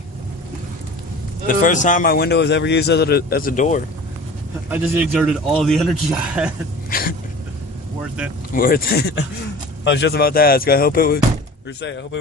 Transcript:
The first time my window was ever used as a door. I just exerted all the energy I had. Worth it. Worth it. I was just about to ask. I hope it was. Or say, I hope it.